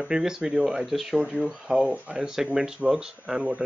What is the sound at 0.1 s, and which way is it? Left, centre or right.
Speech, centre.